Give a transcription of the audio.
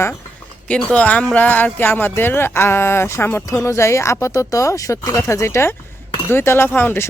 কিন্তু আমরা আর কি আমাদের সামর্থ্য অনুযায়ী আপাতত সত্যি কথা যেটা দুইতলা ফাউন্ডেশন।